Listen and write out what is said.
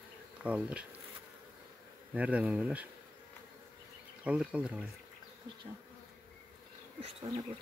Kaldır. Nerede memeler? Kaldır kaldır havaya. Kaldıracağım. 3 tane burada.